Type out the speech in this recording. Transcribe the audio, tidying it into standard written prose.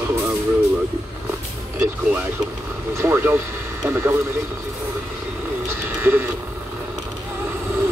I'm really lucky. It's cool, actually. Four adults and the government agency told NBC News.